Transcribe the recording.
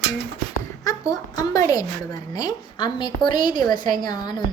അപ്പോൾ അമ്പാടി എന്നോട് പറഞ്ഞേ, അമ്മേ കുറേ ദിവസമായി ഞാനൊന്നും.